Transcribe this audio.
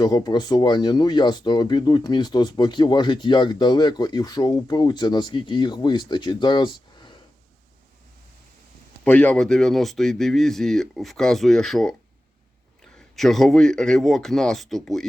Цього просування. Ну, ясно, обійдуть місто з боків, важить, як далеко і в що упруться, наскільки їх вистачить. Зараз поява 90-ї дивізії вказує, що черговий ривок наступу.